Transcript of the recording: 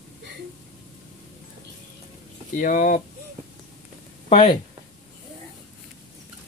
Ib ob peb.